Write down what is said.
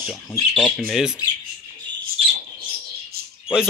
Ó, muito top mesmo. Pois.